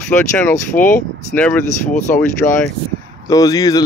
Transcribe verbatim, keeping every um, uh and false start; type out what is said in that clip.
Flood channel's full. It's never this full. It's always dry. Those of you that